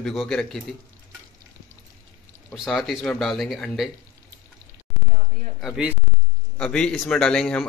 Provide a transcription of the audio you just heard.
भिगो के रखी थी, और साथ ही इसमें अब डाल देंगे अंडे। अभी इसमें डालेंगे हम।